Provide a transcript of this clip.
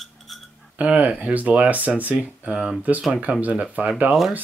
All right, here's the last Scentsy. This one comes in at $5.